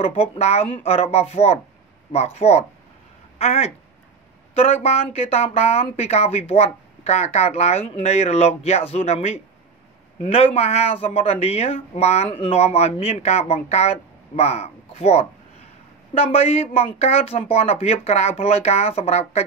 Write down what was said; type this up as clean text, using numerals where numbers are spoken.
ប្រភពដើមរបស់ Quad បាទ Quad អាចត្រូវបានគេតាមដានពីការវិវត្តការកើតឡើងនៃរលកយក្សស៊ូណាមីនៅមហាសមុទ្រឥណ្ឌា បាននាំឲ្យមានការបង្កើតបាទ Quad ដើម្បីបង្កើតសម្ព័ន្ធភាពក្រៅផ្លូវការសម្រាប់កិច្ច។